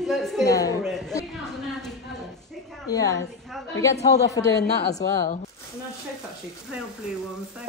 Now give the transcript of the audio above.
Let's go for it. Pick out the manly colours. Pick out the manly colours. We get told off for doing that as well. A nice shape actually. Pale blue ones.